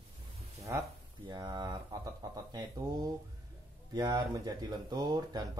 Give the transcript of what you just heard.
Pijat biar otot-ototnya itu biar menjadi lentur dan.